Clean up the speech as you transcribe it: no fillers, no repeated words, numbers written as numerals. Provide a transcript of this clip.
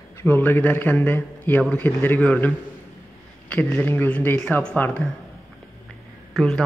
Yolda giderken de yavru kedileri gördüm. Kedilerin gözünde iltihap vardı. Göz